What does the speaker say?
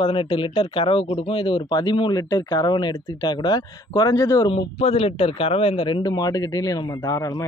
18 litre கறவை கொடுக்கும். இது ஒரு 13 லிட்டர் கறவைன்னு எடுத்துக்கிட்டால் கூட குறைஞ்சது ஒரு 30 லிட்டர் கறவை இந்த ரெண்டு மாடுகிட்டையிலையும் நம்ம தாராளமாக.